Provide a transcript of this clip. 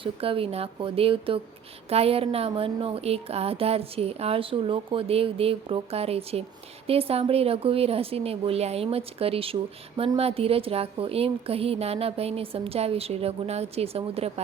સૂકવી નાખો. દેવ તો કાયરના મનનો એક આધાર છે. આળસુ લોકો દેવ દેવ પોકારે છે. તે સાંભળી રઘુવીર હસીને બોલ્યા, એમ જ કરીશું. મનમાં ધીરજ રાખો. એમ કહી નાના ભાઈને સમજાવી શ્રી રઘુનાથજી સમુદ્ર.